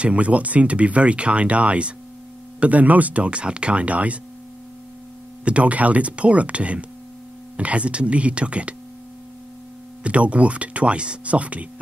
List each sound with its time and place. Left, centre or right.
0.0 s speech: right
5.4 s speech: right
10.0 s speech: right